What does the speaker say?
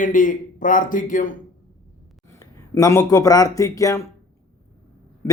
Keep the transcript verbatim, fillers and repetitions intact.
വേണ്ടി പ്രാർത്ഥിക്കും. നമുക്ക് പ്രാർത്ഥിക്കാം.